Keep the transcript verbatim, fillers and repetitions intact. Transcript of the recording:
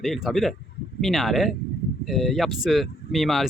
Değil tabi de minare e, yapısı, mimarisi.